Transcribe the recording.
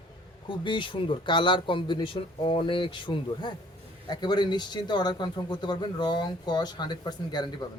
খুবই সুন্দর colour combination, অনেক সুন্দর। হ্যাঁ, একেবারে নিশ্চিন্তে অর্ডার কনফার্ম করতে পারবেন, রং কস 100% গ্যারান্টি পাবেন।